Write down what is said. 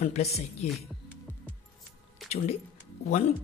1 plus sin A. చూడండి, 1.